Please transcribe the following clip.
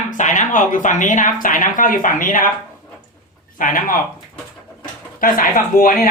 สายน้ำออกอยู่ฝั่งนี้นะครับ สายน้ำเข้าอยู่ฝั่งนี้นะครับ สายน้ำออก ก็สายฝักบัวนี่